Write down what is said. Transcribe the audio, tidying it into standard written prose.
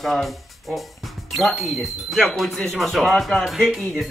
カーがいいです。じゃあこいつにしましょう。パーカーでいいです。